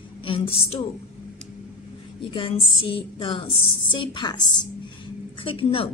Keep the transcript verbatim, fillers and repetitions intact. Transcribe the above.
And store. You can see the save path. Click No.